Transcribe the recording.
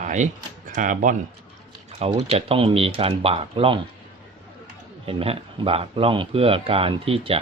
ายคาร์บอน เขาจะต้องมีการบากล่อง เห็นไหมฮะบากล่องเพื่อการที่จะ